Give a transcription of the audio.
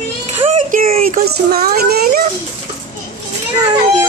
Carter, you gonna smile at Nana? Carter.